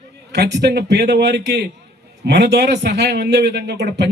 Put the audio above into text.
ఖచ్చితంగా పేదవారికి మన ద్వారా సహాయం అందే విధంగా కూడా.